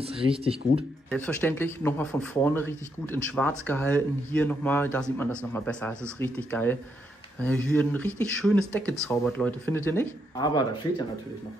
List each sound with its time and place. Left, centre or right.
0.0 s speech: right
1.1 s speech: centre